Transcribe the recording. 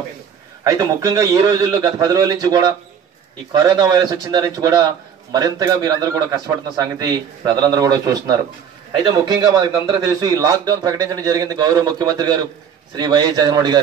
అయితే ముఖ్యంగా ఈ రోజుల్లో గత 10 రోజుల నుంచి కూడా ఈ కరోనా వైరస్ వచ్చిన దాని నుంచి కూడా మరింతగా మీరందరూ కూడా కష్టపడుతున్న సంగతి ప్రజలందరూ కూడా చూస్తున్నారు. అయితే ముఖ్యంగా మనకి అందరూ తెలుసు, ఈ లాక్డౌన్ ప్రకటించడం జరిగింది గౌరవ ముఖ్యమంత్రి గారు శ్రీ వైఎస్ జగన్మోహన్ గారు.